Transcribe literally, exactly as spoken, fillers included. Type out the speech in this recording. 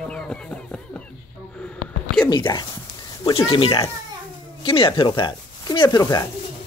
Give me that. Would you give me that? Give me that piddle pad. Give me that piddle pad.